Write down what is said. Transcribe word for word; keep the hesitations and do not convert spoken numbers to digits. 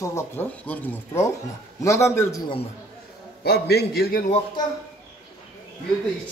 Тазалап тур, көрдүңөр, туурабы? Мынадан бери жууган мына. А мен келген убакта бул жерде.